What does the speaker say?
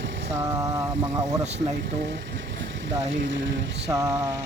Sa mga oras na ito dahil sa